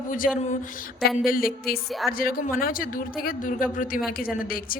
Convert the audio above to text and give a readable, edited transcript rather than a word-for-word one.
পূজার প্যান্ডেল দেখতে এসেছি। আর যেরকম মনে হচ্ছে দূর থেকে দুর্গা প্রতিমাকে যেন দেখছি।